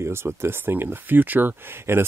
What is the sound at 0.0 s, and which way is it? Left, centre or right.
Speech, right.